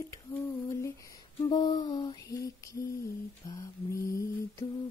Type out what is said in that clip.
ঢলে বহে কি বা মৃদু।